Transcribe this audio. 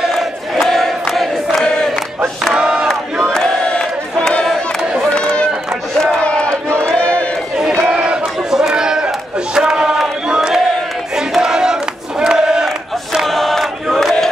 الشعب يريد تحرير فلسطين. الشعب يريد إبادة التطبيع. الشعب يريد إدانة التطبيع. الشعب يريد.